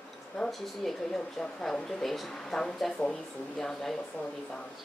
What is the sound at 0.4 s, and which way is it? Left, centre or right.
Speech, centre.